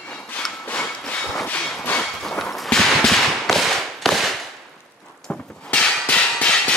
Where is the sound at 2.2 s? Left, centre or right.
Centre.